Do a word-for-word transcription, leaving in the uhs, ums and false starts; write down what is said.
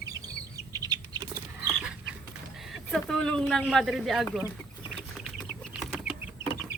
Sa tulong ng Madre de Agua.